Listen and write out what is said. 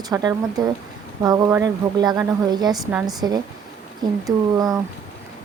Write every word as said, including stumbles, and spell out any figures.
ছটার মধ্যে ভগবানের ভোগ লাগানো হয়ে যায় স্নান সেরে, কিন্তু।